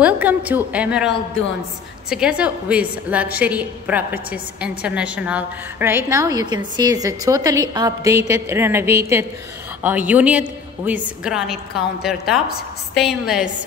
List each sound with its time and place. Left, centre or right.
0.0 s a woman's voice: centre